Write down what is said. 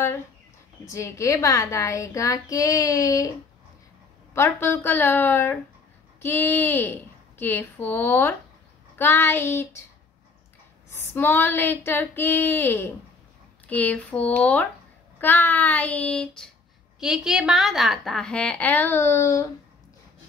जे के बाद आएगा K, purple colour. K, K for kite. Small letter K, K for kite. K के बाद आता है L.